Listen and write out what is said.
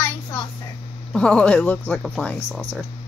Flying saucer. Oh, it looks like a flying saucer.